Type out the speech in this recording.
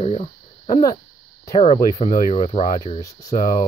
There we go. I'm not terribly familiar with Rogers, so